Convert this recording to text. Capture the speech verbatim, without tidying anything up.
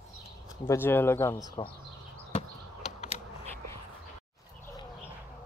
Będzie elegancko.